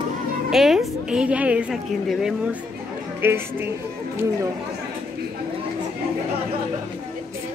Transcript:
Ella es a quien debemos este lindo.